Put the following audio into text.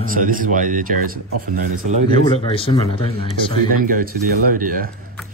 So this is why the Egeria is often known as Elodea. They all look very similar, don't they? So if we then go to the Elodea,